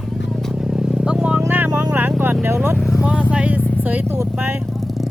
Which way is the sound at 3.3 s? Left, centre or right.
Right.